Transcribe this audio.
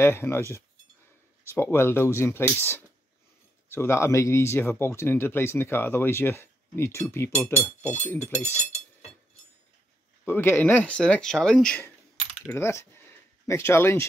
And I just spot weld those in place. So that'll make it easier for bolting into place in the car. Otherwise you need two people to bolt it into place. But we're getting there. So the next challenge, get rid of that. Next challenge.